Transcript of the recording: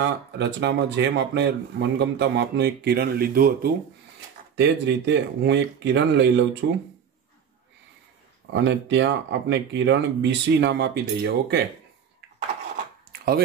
રચનામાં જેમ આપણે મનગમતા માપનું એક કિરણ લીધું હતું, તે જ રીતે હું એક કિરણ લઈ લઉં છું અને ત્યાં આપણે કિરણ બીસી નામ આપી દઈએ. ઓકે, હવે.